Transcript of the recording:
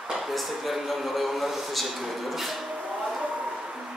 Desteklerinden dolayı onlara da teşekkür ediyoruz.